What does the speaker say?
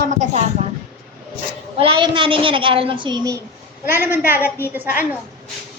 Magkasama. Wala yung nanay niya, nag-aral mag-swimming. Wala naman dagat dito sa ano.